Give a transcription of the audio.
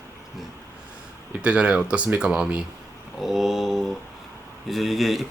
네. 입대 전에 어떻습니까, 마음이? 이제 이게.